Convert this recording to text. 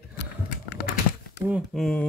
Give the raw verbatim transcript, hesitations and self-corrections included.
Mm-hmm.